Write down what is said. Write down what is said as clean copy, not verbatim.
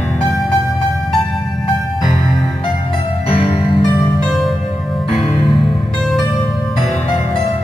(no speech)